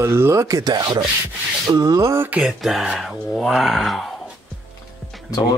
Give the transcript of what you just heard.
Look at that. Hold up. Look at that. Wow.